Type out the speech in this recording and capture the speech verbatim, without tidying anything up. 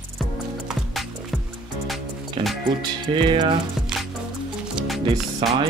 You can put here this side.